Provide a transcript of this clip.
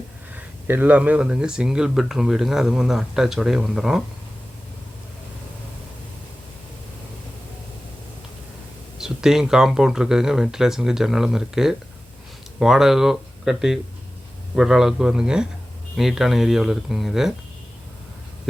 எல்லாமே வந்துங்க single bedroom வீடுங்க. அதுவும் வந்து அட்டாச்சோடய வந்துடும். சுற்றியும் காம்பவுண்ட் இருக்குதுங்க. வென்டிலேஷனுக்கு ஜன்னலும் இருக்குது. வாடகை கட்டி விடுற அளவுக்கு வந்துங்க நீட்டான ஏரியாவில் இருக்குங்க இது.